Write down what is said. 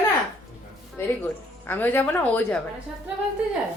না, very good. আমিও যাবো না, ও যাবে না। 7:30 বাজতে যায়।